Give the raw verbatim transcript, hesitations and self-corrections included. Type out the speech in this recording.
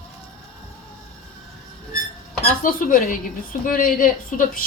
Aslında su böreği gibi. Su böreği de suda pişiyor.